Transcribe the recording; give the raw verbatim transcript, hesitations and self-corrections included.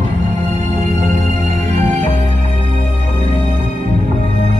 (no speech)